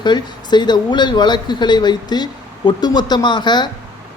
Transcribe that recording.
செய்த ஊழல் வழக்குகளை வைத்து ஒட்டுமொத்தமாக.